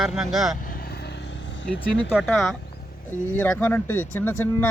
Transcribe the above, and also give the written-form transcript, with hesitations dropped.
కారణంగా ఈ చీని తోట ఈ రకమైన చిన్న చిన్న.